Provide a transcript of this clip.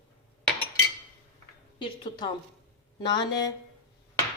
Bir tutam nane.